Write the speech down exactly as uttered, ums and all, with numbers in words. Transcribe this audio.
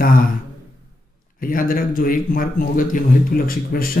યાદ રાખજો, એક માર્કનો અગત્યનો હેતુલક્ષી ક્વેશ્ચન.